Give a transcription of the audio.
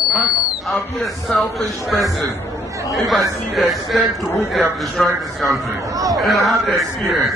But I'll be a selfish person if I see the extent to which they have destroyed this country. And I have the experience.